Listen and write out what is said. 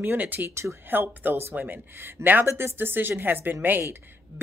Community to help those women. Now that this decision has been made,